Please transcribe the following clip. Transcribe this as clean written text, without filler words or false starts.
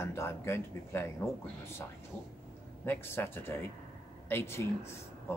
And I'm going to be playing an organ recital next Saturday, 18th of